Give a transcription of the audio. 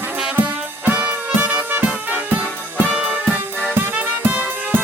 (no speech)